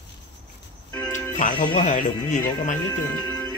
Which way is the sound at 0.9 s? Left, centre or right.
Centre.